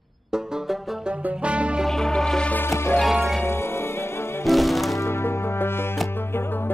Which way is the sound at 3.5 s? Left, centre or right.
Left.